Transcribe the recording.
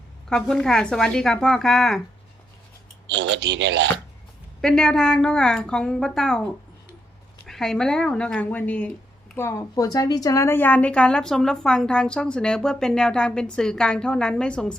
ขอบคุณค่ะ สวัสดีค่ะพ่อค่ะ เออ หวัดดีนี่ล่ะ เป็นแนวทางเนาะค่ะ ของพ่อเต้าให้มาแล้วเนาะค่ะ งวดนี้ก็โปรดใช้วิจารณญาณในการรับชมรับฟัง ทางช่องเสนอเพื่อเป็นแนวทางเป็นสื่อกลางเท่านั้น ไม่ส่ง